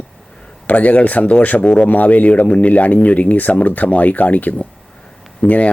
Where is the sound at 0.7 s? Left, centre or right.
Left.